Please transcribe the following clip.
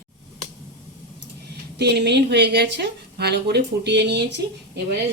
3 minute হয়ে গেছে, ভালো করে ফুটিয়ে নিয়েছি। এবারে।